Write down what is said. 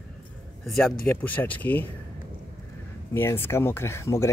Zjadł dwie puszeczki mięska mokrego.